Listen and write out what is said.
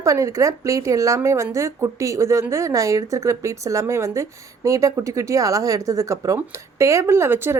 பண்ணியிருக்கிறேன் ப்ளீட் எல்லாமே வந்து குட்டி, இது வந்து நான் எடுத்துருக்கிற ப்ளீட்ஸ் எல்லாமே வந்து நீட்டாக குட்டி குட்டியாக அழகாக எடுத்ததுக்கப்புறம் டேபிளில் வச்சு.